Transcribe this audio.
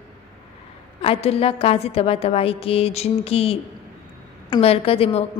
Ayatollah Qazi Tabatabai के जिनकी मरकद।